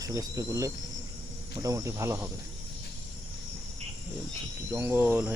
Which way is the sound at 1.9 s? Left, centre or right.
Right.